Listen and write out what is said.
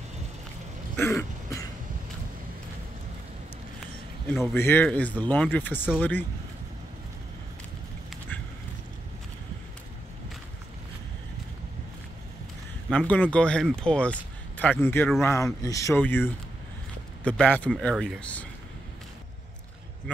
And over here is the laundry facility. And I'm going to go ahead and pause till I can get around and show you the bathroom areas. And